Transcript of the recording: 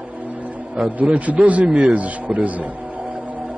Durante 12 meses, por exemplo.